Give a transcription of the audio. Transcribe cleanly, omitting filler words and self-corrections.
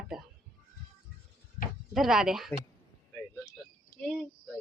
धर दाद्या.